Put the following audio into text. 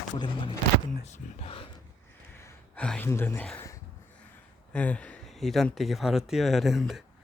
오랜만에 다 끝냈습니다. 아, 힘드네. 예, 2단 뛰기 바로 뛰어야 되는데.